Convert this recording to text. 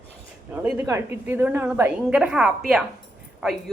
ഞങ്ങളിത് കിട്ടിയത് കൊണ്ട് ഞങ്ങൾ ഭയങ്കര ഹാപ്പിയാണ്. അയ്യോ.